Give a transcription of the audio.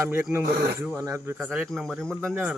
आम्ही एक नंबरला घेऊ आणि आज काकाला एक नंबर मतदान देणार.